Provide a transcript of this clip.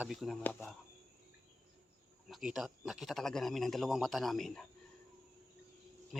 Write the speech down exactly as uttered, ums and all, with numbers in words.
Sabi ko na nga ba, nakita, nakita talaga namin ang dalawang mata namin.